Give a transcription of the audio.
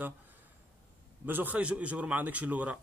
باش واخا يجبروا معنا داكشي الأوراق.